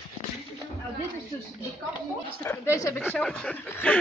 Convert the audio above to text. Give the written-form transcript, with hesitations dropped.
Nou, dit is dus de kapsel. Deze heb ik zelf.